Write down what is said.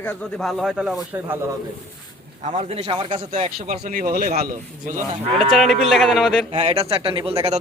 যদি ভালো হয় তাহলে অবশ্যই ভালো হবে। আমার জিনিস আমার কাছে তো 100%ই হলে ভালো, বুঝো না? এটা চারটা নিপিল দেখা দেন আমাদের। হ্যাঁ, এটা চারটা নিপল দেখা দাও।